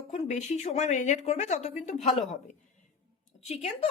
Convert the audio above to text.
যতক্ষণ বেশি সময় ম্যারিনেট করবে তত কিন্তু ভালো হবে। চিকেন তো।